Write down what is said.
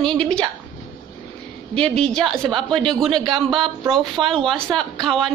Ni dia bijak. Dia bijak sebab apa? Dia guna gambar profil WhatsApp kawan.